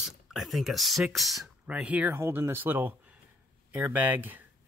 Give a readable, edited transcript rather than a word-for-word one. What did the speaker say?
I think a 6 right here holding this little airbag.